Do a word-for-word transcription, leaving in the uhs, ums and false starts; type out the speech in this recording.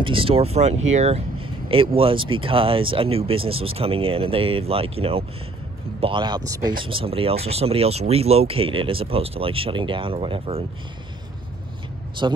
Empty storefront here, it was because a new business was coming in and they like, you know, bought out the space from somebody else, or somebody else relocated as opposed to like shutting down or whatever. And so I've